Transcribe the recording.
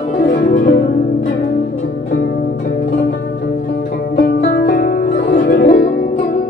(no speech)